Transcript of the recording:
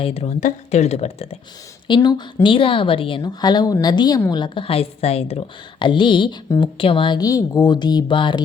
ಇದ್ದರು ಅಂತ ತಿಳಿದು ಬರ್ತದೆ. ಇನ್ನು ನೀರಾವರಿಯನ್ನು ಹಲವು ನದಿಯ ಮೂಲಕ ಹಾಯಿಸ್ತಾ ಇದ್ದರು. ಅಲ್ಲಿ ಮುಖ್ಯವಾಗಿ ಗೋಧಿ, ಬಾರ್ಲಿ.